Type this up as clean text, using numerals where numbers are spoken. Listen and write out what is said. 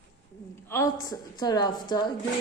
Alt tarafta.